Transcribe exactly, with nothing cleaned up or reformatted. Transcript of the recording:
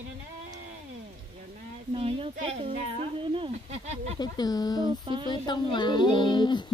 Nó vô cái từ xí hứa nữa. Cái từ xí hứa tông ngoài.